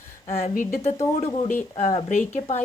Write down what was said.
വിഡിത്തത്തോടു കൂടി ബ്രേക്കപ്പായി.